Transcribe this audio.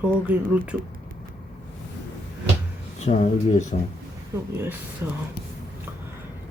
더하기 루트. 자, 여기에서. 여기에서.